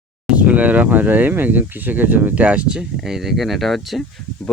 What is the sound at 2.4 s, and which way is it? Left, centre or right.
Speech, right.